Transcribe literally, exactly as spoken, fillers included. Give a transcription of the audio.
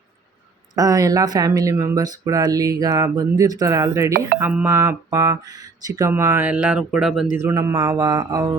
ಎಲ್ಲ family members ಕೂಡ ಅಲ್ಲಿ ಈಗ ಬಂದಿರ್ತಾರೆ ಆಲ್ರೆಡಿ. ಅಮ್ಮ, ಅಪ್ಪ, ಚಿಕ್ಕಮ್ಮ ಎಲ್ಲರೂ ಕೂಡ ಬಂದಿದ್ದರು. ನಮ್ಮ ಮಾವ.